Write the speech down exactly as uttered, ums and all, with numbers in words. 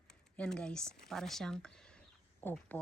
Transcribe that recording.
Yan guys, para siyang upo.